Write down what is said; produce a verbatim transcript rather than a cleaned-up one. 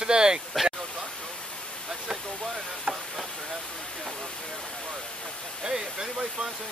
Today. Go talk to them. I say go by and ask why the cops are hassling people who clean up the park. Hey, if anybody finds any.